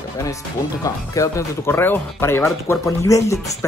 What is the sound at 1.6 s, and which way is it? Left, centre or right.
Speech, left.